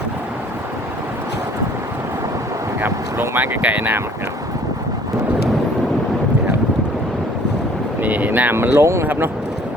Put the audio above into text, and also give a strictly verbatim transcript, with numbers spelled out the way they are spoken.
ครับลงมาไกลๆน้ำนะครับ นี่ครับ นี่น้ำมันลงนะครับเนาะ